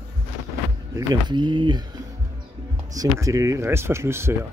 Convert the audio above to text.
Irgendwie sind die Reißverschlüsse